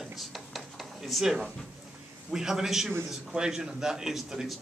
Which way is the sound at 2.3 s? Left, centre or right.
Centre.